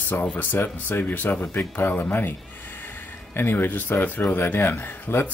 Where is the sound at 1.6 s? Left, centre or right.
Left.